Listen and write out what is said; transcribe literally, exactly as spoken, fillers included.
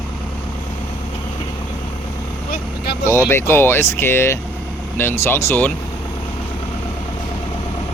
โกเบโก เอส เค หนึ่งสองศูนย์.